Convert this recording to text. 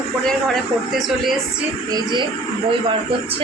উপরের ঘরে পড়তে চলে এসেছি, এই যে বই বার করছে।